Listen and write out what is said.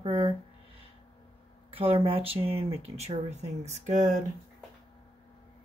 Color matching, making sure everything's good.